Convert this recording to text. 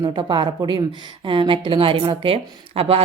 കേട്ടോ, പാറപ്പൊടിയും മെറ്റലും കാര്യങ്ങളൊക്കെ. അപ്പോൾ.